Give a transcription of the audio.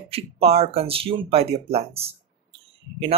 Electric power consumed by the appliance. In